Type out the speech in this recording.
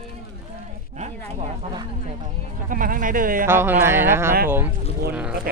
เข้ามาข้างในได้เลย เข้าข้างในนะครับผม ลุงพลป้าแต